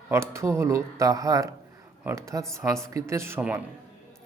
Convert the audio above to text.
অর্থ হল তাহার অর্থাৎ সংস্কৃতের সমান।